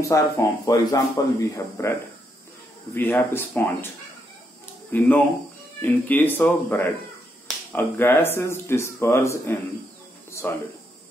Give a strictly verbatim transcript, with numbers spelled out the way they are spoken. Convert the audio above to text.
Are formed. For example, we have bread, we have sponge. We know in case of bread, a gas is dispersed in solid.